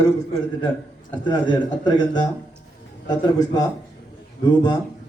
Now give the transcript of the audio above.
ഓരോ പുഷ്പം എടുത്തിട്ട് അർച്ചന നടത്തിയാണ്. അത്ര ഗന്ധ, തത്ര പുഷ്പ, ധൂപ.